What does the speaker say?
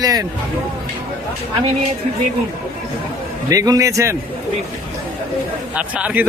আমি নিয়েছি বেগুন। বেগুন নিয়েছেন? আচ্ছা, আর কি?